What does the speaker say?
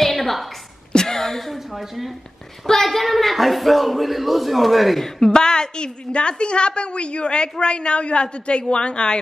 In the box. Are you charging it? But then I'm going to have to I felt really losing already. But if nothing happened with your egg right now, you have to take one item.